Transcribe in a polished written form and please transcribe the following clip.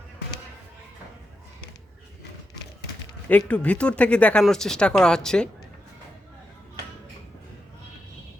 একটু ভিতর থেকে দেখানোর চেষ্টা করা হচ্ছে।